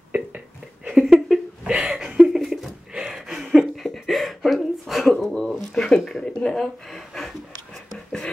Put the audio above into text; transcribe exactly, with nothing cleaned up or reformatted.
Ronan's a little drunk right now.